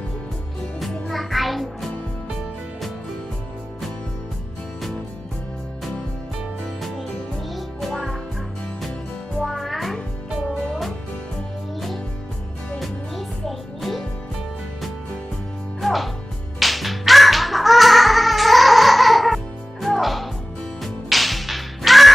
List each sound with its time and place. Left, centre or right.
1.0 s music: centre
6.6 s music: centre
9.4 s music: centre
12.7 s music: centre
15.8 s music: centre